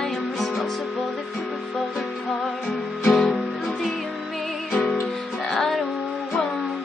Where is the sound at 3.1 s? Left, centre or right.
Centre.